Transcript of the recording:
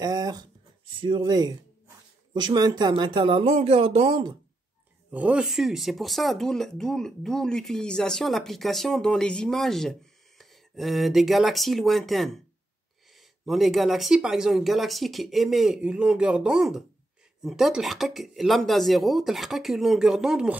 R sur V. واش معناتها؟ معناتها la longueur d'onde reçue. C'est pour ça d'où l'utilisation, l'application dans les images des galaxies lointaines. Dans les galaxies, par exemple, une galaxie qui émet une longueur d'onde, انت تلحقك lambda 0, تلحقك une longueur d'onde.